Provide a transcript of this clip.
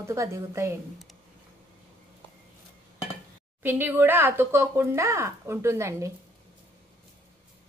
స్మూత్గా దిగుతాయండి. పిండి కూడా అతుక్కోకుండా ఉంటుందండి.